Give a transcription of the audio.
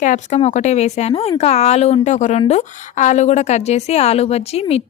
Capsicum ఒకటే వేసాను. ఇంకా ఆలు ఉంటే ఒక 2 ఆలు కూడా కట్ చేసి ఆలు బజ్జీ,